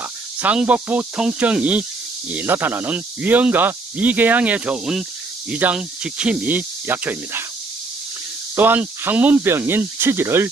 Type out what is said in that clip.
상복부 통증이 나타나는 위염과 위궤양에 좋은 위장 지킴이 약초입니다. 또한 항문병인 치질을